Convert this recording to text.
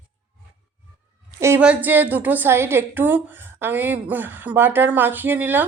এইবার যে দুটো সাইড একটু আমি বাটার মাখিয়ে নিলাম।